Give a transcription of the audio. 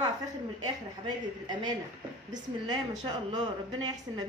فاخر من الآخر يا حبايبي بالأمانة. بسم الله ما شاء الله، ربنا يحسن ما.